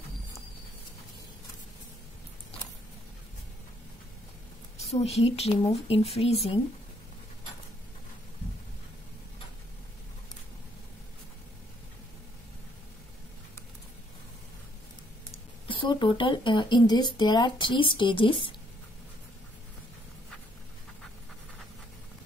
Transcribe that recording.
So heat remove in freezing. So total in this there are three stages.